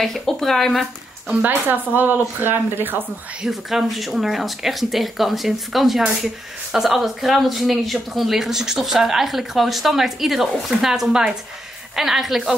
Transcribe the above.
Beetje opruimen. De ontbijttafel hadden we al opgeruimd. Er liggen altijd nog heel veel kruimeltjes onder. En als ik ergens niet tegen kan, is in het vakantiehuisje dat er altijd kruimeltjes en dingetjes op de grond liggen. Dus ik stofzuig eigenlijk gewoon standaard iedere ochtend na het ontbijt. En eigenlijk ook.